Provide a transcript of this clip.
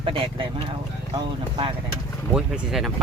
ปลาแดกได้มา เอาน้ำปลาก็ได้นะ โอ้ย เพิ่นสิใส่น้ำปล